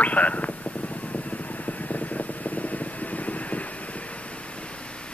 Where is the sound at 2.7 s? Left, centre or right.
Left.